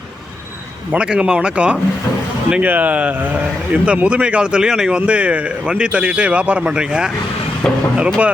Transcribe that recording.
வணக்கங்கம்மா. வணக்கம். நீங்கள் இந்த முதுமை காலத்துலேயும் நீங்கள் வந்து வண்டி தள்ளிட்டு வியாபாரம் பண்ணுறீங்க. ரொம்ப.